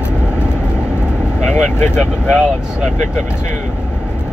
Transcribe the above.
I went and picked up the pallets. I picked up a two.